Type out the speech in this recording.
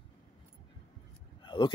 Look.